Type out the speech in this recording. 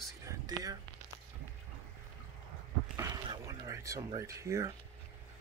See that there? Got one right, some right here.